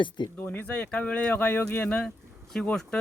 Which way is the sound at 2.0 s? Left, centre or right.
Centre.